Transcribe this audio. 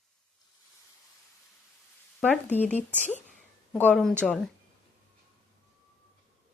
এবার দিয়ে দিচ্ছি গরম জল।